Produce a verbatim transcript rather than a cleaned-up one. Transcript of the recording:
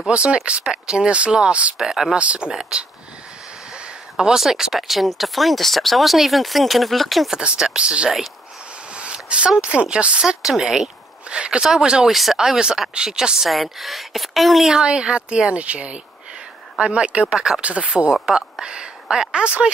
I wasn't expecting this last bit, I must admit. I wasn't expecting to find the steps. I wasn't even thinking of looking for the steps today. Something just said to me, because I was always, I was actually just saying, if only I had the energy, I might go back up to the fort. But I, as I